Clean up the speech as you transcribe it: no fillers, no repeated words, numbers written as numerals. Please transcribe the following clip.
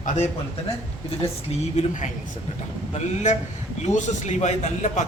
അതേപോലെ തന്നെ ഇതിന്റെ സ്ലീവിലും ഹാങ്ങിങ്സ് ഉണ്ട് കേട്ടോ. നല്ല ലൂസ് സ്ലീവായി നല്ല.